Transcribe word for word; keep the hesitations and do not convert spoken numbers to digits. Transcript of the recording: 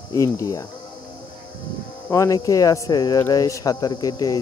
India. অনেকেই আছে যারা এই সাঁতার কেটে।